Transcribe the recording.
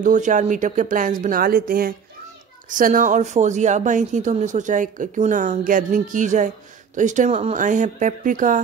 2-4 meetup के plans बना लेते हैं। सना और फौजिया अब आई थी तो हमने सोचा एक क्यों ना गैदरिंग की जाए। तो इस टाइम हम आए हैं पेपरिका।